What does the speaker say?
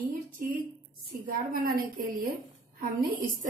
पनीर चीज सिगार बनाने के लिए हमने इस